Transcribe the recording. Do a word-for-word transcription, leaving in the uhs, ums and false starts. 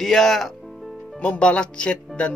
Dia membalas chat dan.